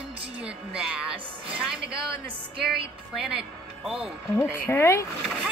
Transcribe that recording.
Sentient mass. Time to go in the scary planet hole thing. Okay.